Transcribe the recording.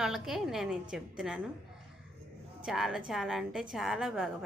వాళ్ళకే నేను ఇది చెప్తున్నాను. చాలా చాలా అంటే చాలా బాగా.